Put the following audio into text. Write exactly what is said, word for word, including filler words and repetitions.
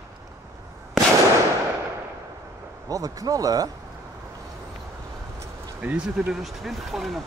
Wat een knallen, hè? En hier zitten er dus twintig van in een